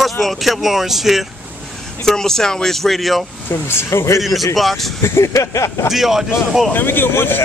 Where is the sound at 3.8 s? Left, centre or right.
Left.